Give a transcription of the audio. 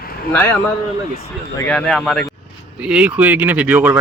নাই, আমাৰ গেছি। সেইকাৰণে আমাৰ এই খুৱাই কিনে ভিডিঅ' কৰিব।